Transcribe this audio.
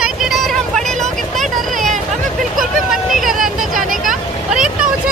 Excited है और हम बड़े लोग इतना डर रहे हैं, हमें बिल्कुल भी मन नहीं कर रहा अंदर जाने का। और इतना ऊंचा।